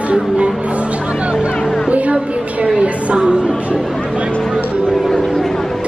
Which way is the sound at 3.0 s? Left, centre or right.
Right.